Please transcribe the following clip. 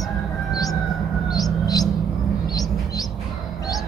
(no speech)